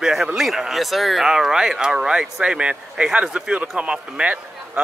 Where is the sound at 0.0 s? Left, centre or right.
Centre.